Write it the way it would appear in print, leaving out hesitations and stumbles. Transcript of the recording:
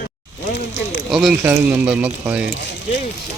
39 number મગફળી.